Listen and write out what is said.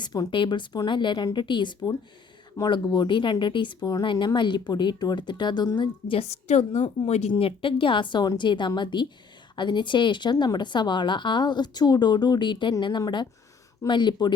Table spoon അല്ല, 2 teaspoon മുളക് പൊടി, 2 ടീസ്പൂൺ തന്നെ മല്ലിപ്പൊടി ഇട്ട് കൊടുത്തിട്ട് അതൊന്ന് ജസ്റ്റ് ഒന്ന് മൊരിഞ്ഞിട്ട് ഗ്യാസ് ഓൺ ചെയ്താൽ മതി. അതിന് ശേഷം നമ്മുടെ സവാള ആ ചൂടോട് കൂടിയിട്ട് തന്നെ നമ്മുടെ മല്ലിപ്പൊടി.